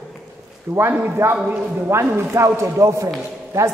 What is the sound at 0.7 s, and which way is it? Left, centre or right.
A man's voice, right.